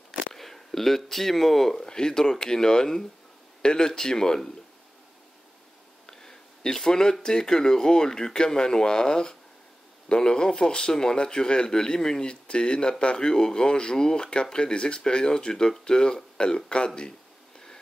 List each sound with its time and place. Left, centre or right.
0.3 s speech: centre
6.0 s a man's voice: centre